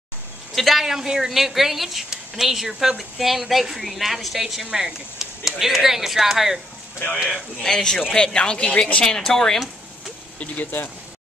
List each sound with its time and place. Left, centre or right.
0.6 s speech: centre
0.8 s speech: centre
7.6 s a man's voice: centre
9.2 s a man's voice: centre
10.4 s speech: left